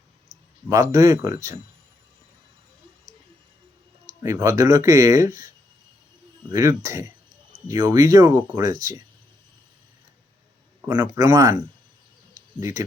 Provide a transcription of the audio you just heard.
বাধ্য হয়ে করেছেন। এই ভদ্রলোকের বিরুদ্ধে যে অভিযোগ করেছে, কোনো প্রমাণ দিতে।